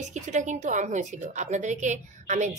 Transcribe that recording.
বেশ কিছুটা কিন্তু আম হয়েছিল। আপনাদেরকে আমের।